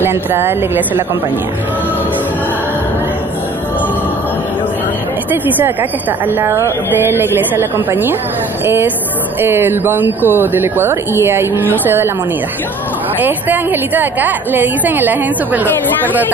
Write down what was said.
La entrada de la iglesia de la Compañía. Este edificio de acá, que está al lado de la iglesia de la Compañía, es el Banco del Ecuador y hay un museo de la moneda. Este angelito de acá le dicen el ángel superdotado.